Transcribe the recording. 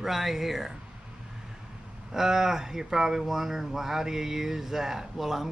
Right here. You're probably wondering, well, how do you use that? Well, I'm